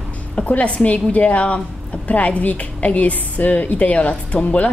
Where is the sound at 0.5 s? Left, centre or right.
Left.